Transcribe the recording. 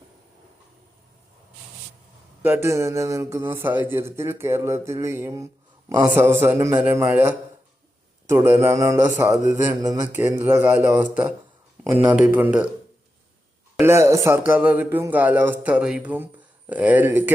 കാറ്റ് നിലനിൽക്കുന്ന സാഹചര്യത്തിൽ കേരളത്തിൽ ഈ മാസാവസാനം വരെ മഴ തുടരാനുള്ള സാധ്യതയുണ്ടെന്ന് കേന്ദ്ര കാലാവസ്ഥ മുന്നറിയിപ്പുണ്ട്. എല്ലാ സർക്കാർ അറിയിപ്പും കാലാവസ്ഥ അറിയിപ്പും.